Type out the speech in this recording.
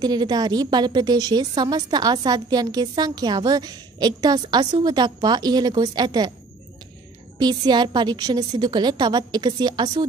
නිලධාරී බල ප්‍රදේශයේ සමස්ත ආසාදිතයන්ගේ සංඛ්‍යාව 1080 දක්වා ඉහළ ගොස් ඇත. PCR පරීක්ෂණ සිදු කළ තවත් 180.